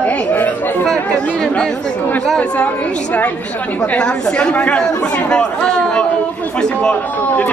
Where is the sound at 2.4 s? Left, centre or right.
Centre.